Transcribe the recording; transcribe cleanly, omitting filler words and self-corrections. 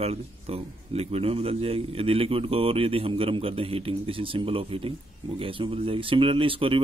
दें तो लिक्विड में बदल जाएगी। यदि लिक्विड को और यदि हम गर्म कर दें, heating, this is symbol of heating, वो गैस में बदल जाएगी। सिमिलरली इसको।